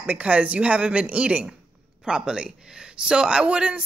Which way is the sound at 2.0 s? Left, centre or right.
Centre.